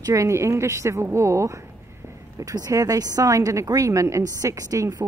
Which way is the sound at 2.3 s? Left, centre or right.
Right.